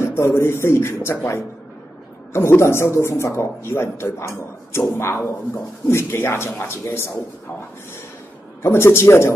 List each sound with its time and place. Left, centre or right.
0.0 s a man's voice: left
2.3 s a man's voice: left
8.6 s a man's voice: left